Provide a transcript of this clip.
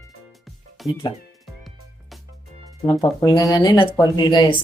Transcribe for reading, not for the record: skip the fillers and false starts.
ఇట్లా మనం పప్పులుగా కానీ లేదా పలుకులుగా.